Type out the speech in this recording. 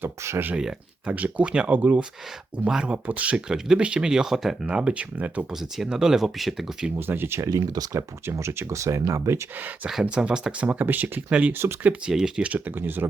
To przeżyje. Także Kuchnia Ogrów umarła po trzykroć. Gdybyście mieli ochotę nabyć tą pozycję, na dole w opisie tego filmu znajdziecie link do sklepu, gdzie możecie go sobie nabyć. Zachęcam Was tak samo, abyście kliknęli subskrypcję, jeśli jeszcze tego nie zrobiliście.